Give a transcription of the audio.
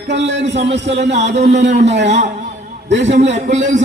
ఎక్కడ లేని సమస్యలన్నీ ఆదోనిలోనే ఉన్నాయా? దేశంలో ఎక్కడ లేని